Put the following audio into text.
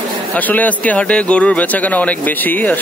আসলে আজকে হাটে গরুর বেচাকেনা অনেক বেশি।